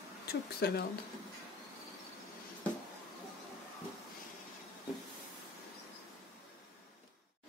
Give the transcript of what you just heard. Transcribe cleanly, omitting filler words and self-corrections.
Çok güzel oldu.